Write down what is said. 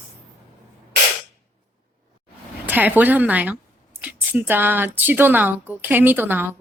잘 보셨나요? 진짜 쥐도 나오고 개미도 나오고.